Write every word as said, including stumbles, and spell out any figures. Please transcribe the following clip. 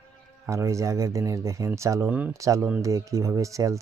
আর ওই যে আগের দিনের দেখেন চালন, চালন দিয়ে কিভাবে চাল।